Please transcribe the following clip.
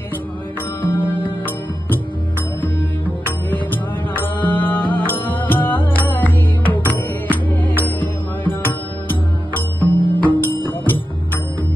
म्हणा, हरिमुखे म्हणा, हरिमुखे म्हणा.